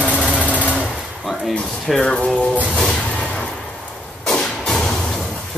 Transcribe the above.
My aim is terrible.